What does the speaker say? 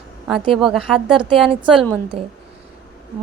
ते बघा, हात धरते आणि चल म्हणते.